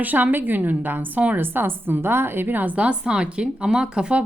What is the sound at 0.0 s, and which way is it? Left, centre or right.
Speech, right.